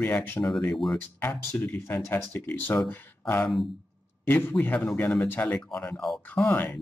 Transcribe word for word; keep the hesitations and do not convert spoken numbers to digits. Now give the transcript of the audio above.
Reaction over there works absolutely fantastically. So um, if we have an organometallic on an alkyne,